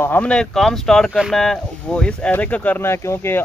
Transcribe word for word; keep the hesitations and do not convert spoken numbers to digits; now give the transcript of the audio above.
हमने काम स्टार्ट करना है वो इस एरिया का करना है, क्योंकि।